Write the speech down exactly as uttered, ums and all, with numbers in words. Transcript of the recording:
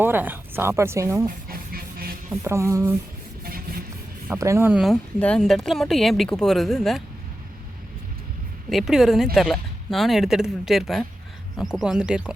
போகிறேன், சாப்பாடு செய்யணும். அப்புறம் அப்புறம் என்ன பண்ணணும்? இந்த இந்த இடத்துல மட்டும் ஏன் இப்படி குப்பை வருது? இந்த இது எப்படி வருதுன்னே தெரில. நானும் எடுத்து எடுத்து விட்டுட்டே இருப்பேன், ஆனால் குப்பை வந்துகிட்டே இருக்கும்.